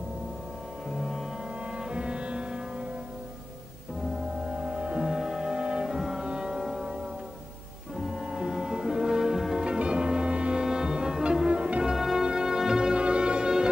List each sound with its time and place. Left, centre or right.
0.8 s music: centre
1.8 s music: right
4.0 s music: right
5.0 s music: centre
5.9 s music: centre
6.2 s music: centre
8.0 s music: centre
9.6 s music: right
10.6 s foghorn: centre
11.4 s music: right
11.8 s music: centre
12.9 s music: right